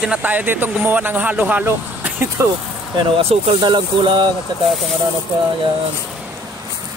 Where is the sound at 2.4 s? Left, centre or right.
Right.